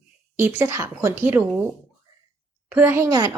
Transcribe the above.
อีฟจะถามคนที่รู้ เพื่อให้งาน